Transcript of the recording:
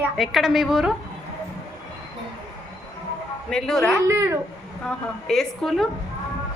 ఎక్కడ మీ ఊరు? నెల్లూరా? నెల్లూరు. ఆహా. ఏ స్కూలు?